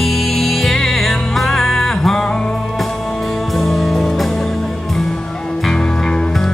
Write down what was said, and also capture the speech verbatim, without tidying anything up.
And my heart.